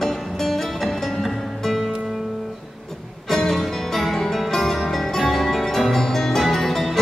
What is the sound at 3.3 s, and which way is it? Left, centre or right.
Music, centre.